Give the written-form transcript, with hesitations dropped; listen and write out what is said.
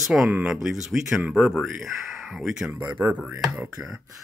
This one, I believe, is Weekend Burberry. Weekend by Burberry. Okay.